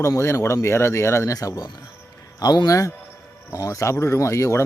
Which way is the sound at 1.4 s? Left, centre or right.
Left.